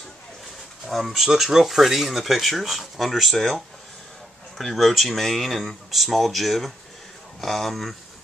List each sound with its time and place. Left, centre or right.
0.8 s speech: centre